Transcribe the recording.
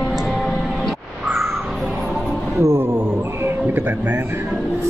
Oh, look at that, man.